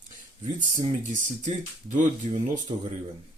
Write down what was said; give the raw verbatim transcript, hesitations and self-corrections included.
Від сімдесяти до дев'яноста гривень.